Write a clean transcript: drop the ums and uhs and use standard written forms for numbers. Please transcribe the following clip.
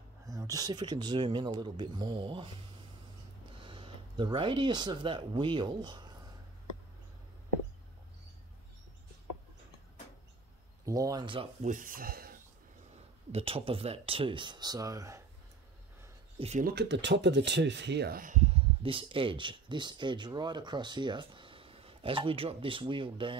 Now just see if we can zoom in a little bit more. The radius of that wheel lines up with the top of that tooth. So if you look at the top of the tooth here, this edge right across here, as we drop this wheel down,